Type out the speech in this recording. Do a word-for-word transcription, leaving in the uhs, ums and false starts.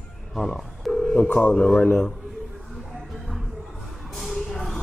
Hold on. I'm calling her right now.